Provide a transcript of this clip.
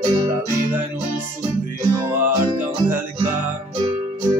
La vida en un suspiro arcangelical.